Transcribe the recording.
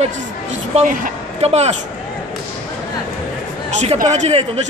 Fica baixo. Estica a perna direita, não deixa.